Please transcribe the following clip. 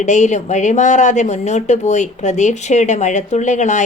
ഇടയിലും വഴിമാറാതെ മുന്നോട്ടു പോയി പ്രതീക്ഷയുടെ മഴത്തുള്ളികളായി.